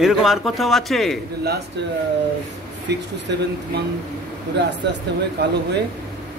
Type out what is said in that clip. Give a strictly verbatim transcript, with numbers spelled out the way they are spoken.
এরকম আর কোথাও আছে? এটা last six to seventh month করে আস্তে আস্তে হয়ে কালো হয়ে।